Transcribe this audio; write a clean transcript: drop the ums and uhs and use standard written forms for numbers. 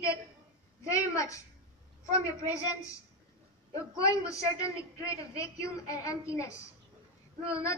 Very much from your presence. Your going will certainly create a vacuum and emptiness. We will not.